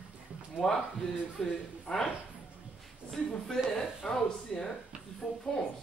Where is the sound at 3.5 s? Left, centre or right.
Centre.